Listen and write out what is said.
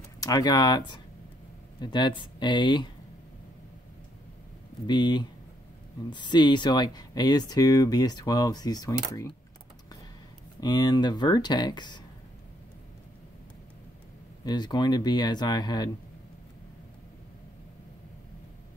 I got that that's A, B, and C. So like A is 2, B is 12, C is 23. And the vertex is going to be as I had